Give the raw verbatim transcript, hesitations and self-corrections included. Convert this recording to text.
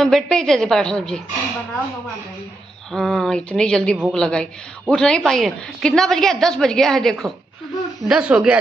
Bed पे ही थे पराठा सब्जी। बनाओ, हम आ जाएंगे। हाँ, इतनी जल्दी भूख लगाई, उठ नहीं पाई है। कितना बज गया? दस बज गया है, देखो दस हो गया।